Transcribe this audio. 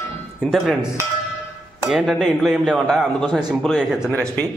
ఇంతే ఫ్రెండ్స్. ఏంటంటే ఇంట్లో ఏం లేవంట, అందుకోసం సింపుల్గా చేసేస్తుంది రెసిపీ.